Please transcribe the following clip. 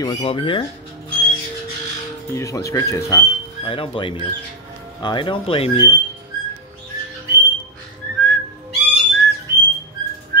You want to come over here? You just want scritches, huh? I don't blame you. I don't blame you.